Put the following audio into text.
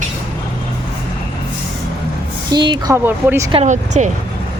কি খবর, পরিষ্কার হচ্ছে?